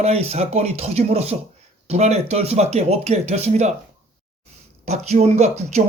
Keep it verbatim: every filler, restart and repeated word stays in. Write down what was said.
하나의 사건이 터짐으로써 불안에 떨 수밖에 없게 됐습니다. 박지원과 국정원.